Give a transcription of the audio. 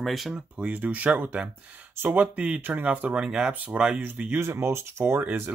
Information, please do share it with them. So what the turning off the running apps, what I usually use it most for is it